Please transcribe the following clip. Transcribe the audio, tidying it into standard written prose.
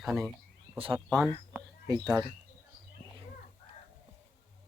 এখানে প্রসাদ পান। এই তার।